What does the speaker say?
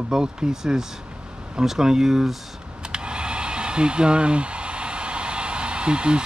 Both pieces, I'm just going to use heat gun, heat these.